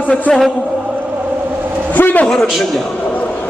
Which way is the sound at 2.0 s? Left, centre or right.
Left.